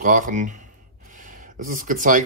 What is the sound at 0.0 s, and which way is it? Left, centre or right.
Speech, right.